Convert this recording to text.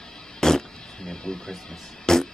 It's gonna be a blue Christmas.